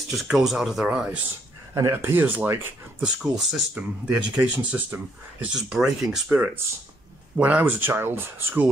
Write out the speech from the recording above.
Just goes out of their eyes. And it appears like the school system, the education system, is just breaking spirits. When I was a child, school